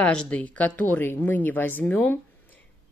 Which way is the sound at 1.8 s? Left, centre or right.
Left.